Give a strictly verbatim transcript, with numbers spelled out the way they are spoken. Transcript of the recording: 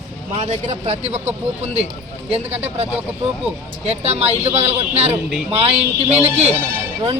మా దగ్గర ప్రతి ఒక్క ప్రూఫ్ ఉంది. ఎందుకంటే ప్రతి ఒక్క ప్రూఫ్ ఎట్టా మా ఇల్లు పగలగొట్టినారు. మా ఇంటి మీదకి రెండు.